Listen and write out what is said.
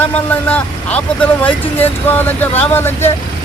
గ్రామాల్లో ఆపదలో వైద్యం చేయించుకోవాలంటే రావాలంటే.